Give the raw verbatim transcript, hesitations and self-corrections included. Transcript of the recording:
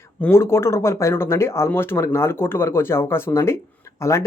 మూడు కోట్ల రూపాయల పైన ఉంటుందండి. ఆల్మోస్ట్ మనకి నాలుగు కోట్ల వరకు వచ్చే అవకాశం ఉందండి. అలాంటి.